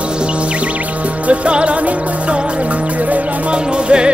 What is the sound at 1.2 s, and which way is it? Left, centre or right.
Music, right.